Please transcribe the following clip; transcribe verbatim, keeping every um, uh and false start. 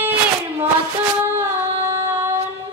মতন।